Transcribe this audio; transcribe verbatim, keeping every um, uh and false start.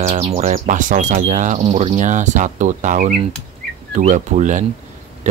Murai pastel saya umurnya satu tahun dua bulan.